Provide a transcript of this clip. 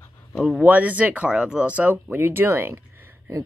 What is it, Carla Veloso? What are you doing?